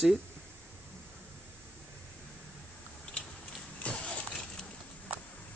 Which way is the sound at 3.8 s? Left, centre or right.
Left.